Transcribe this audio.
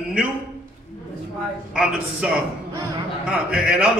New under the sun. And other